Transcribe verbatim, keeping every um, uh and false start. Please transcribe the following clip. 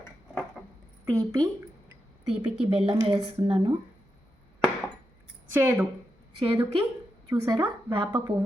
తీపి, తీపికి బెల్లం వేస్తున్నాను. చేదు, చేదుకి చూసారా వేప పువ్వు.